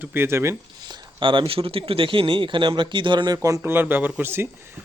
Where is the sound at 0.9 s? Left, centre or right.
Right.